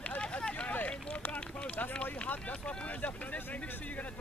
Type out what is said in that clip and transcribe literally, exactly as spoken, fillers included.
As, as you play. That's why you have. That's why I put you in that position. Make sure you're gonna.